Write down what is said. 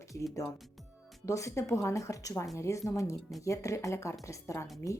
Відео. Досить непогане харчування, різноманітне. Є три а-ля карт ресторани. Мій.